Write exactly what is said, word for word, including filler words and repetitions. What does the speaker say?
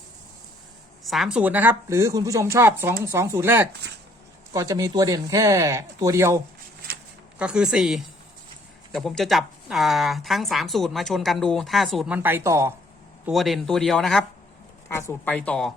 สามสูตรนะครับ หรือคุณผู้ชมชอบสอง สองสูตรแรก ก็จะมีตัวเด่นแค่ตัวเดียว ก็คือ สี่ เดี๋ยวผมจะจับทั้ง สาม สูตรมาชนกันดู ถ้าสูตรมันไปต่อตัวเด่นตัวเดียวนะครับ ถ้าสูตรไปต่อ